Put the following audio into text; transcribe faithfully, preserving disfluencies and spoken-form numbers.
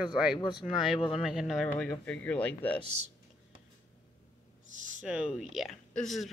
Because I was not able to make another Lego figure like this. So yeah, this is.